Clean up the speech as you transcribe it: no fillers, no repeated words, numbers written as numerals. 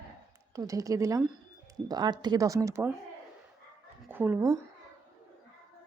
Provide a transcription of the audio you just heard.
তো ঢেকে দিলাম, 8 থেকে 10 মিনিট পর খুলবো।